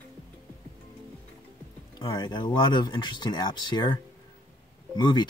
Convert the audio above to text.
Alright, got a lot of interesting apps here. Movie